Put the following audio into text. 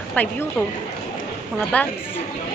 5 euro. Mga bags.